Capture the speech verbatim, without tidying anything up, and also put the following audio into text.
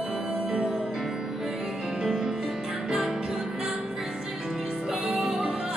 Me, and I could not resist his call.